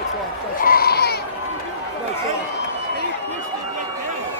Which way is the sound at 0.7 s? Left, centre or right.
Left.